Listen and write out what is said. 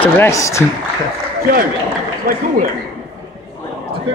To rest. Joe, should I call him?